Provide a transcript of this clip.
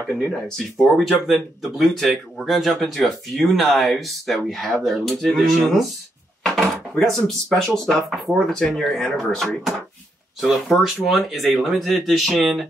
New knives. Before we jump into the Bluetick, we're going to jump into a few knives that we have that are limited editions. We got some special stuff for the 10-year anniversary. So the first one is a limited edition